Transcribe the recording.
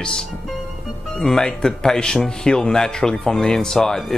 Make the patient heal naturally from the inside.